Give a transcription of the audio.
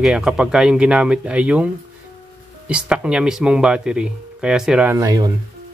Kaya kapag yung ginamit ay yung stock niya mismong battery, kaya sira na yun.